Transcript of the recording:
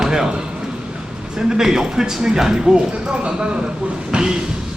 해요. 샌드백의 옆을 치는 게 아니고 이